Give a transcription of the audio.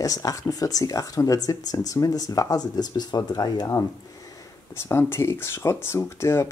48817, zumindest war sie das bis vor 3 Jahren. Das war ein TX-Schrottzug der